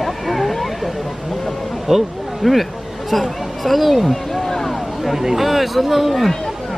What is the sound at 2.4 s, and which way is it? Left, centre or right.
Speech, centre.